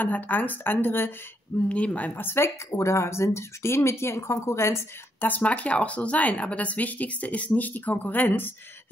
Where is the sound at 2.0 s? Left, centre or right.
Left.